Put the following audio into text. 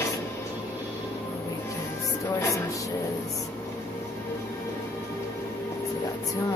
Where we can store some shiz. We got too